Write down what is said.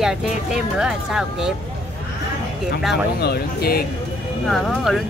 Giờ thêm nữa là sao kịp? Kịp đâu. Không có người đứng chiên. Có người đứng.